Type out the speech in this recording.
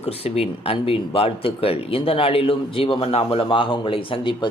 கிறிஸ்துவின் அன்பின் வாழ்த்துக்கள். இந்த நாளிலும் ஜீவமன்னா மூலமாக உங்களை சந்திப்பது.